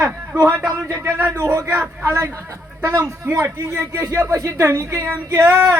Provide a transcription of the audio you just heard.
ડોહા ચાલુ છે તેના ડોહો કે આલા તને મોટી કે છે, પછી ધણી કે એમ કે.